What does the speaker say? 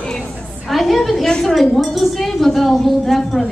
I have an answer I want to say, but I'll hold that for